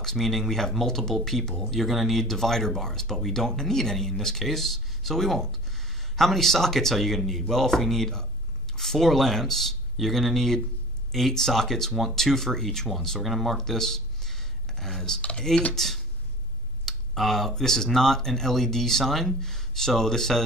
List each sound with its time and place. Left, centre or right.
0.0 s speech: centre
13.6 s a sound: centre
15.3 s speech: left
15.7 s speech: centre